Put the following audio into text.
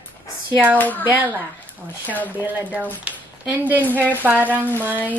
Xiao Bella. Oh, Xiao Bella daw. And then here parang may